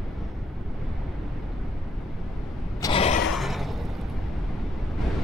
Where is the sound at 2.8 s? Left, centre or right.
Centre.